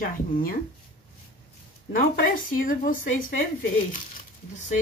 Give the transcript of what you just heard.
Jarrinha. Não precisa vocês ferver. Vocês